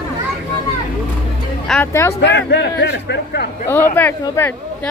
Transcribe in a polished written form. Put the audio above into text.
Até os Pera, espera o carro. Ô, Roberto, Roberto.